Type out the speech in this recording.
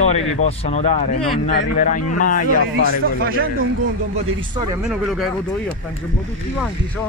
Vi possano dare, niente, non arriverai mai a fare quello. Facendo un conto un po' di ristori, almeno quello che hai avuto io, penso un po' tutti quanti, sono.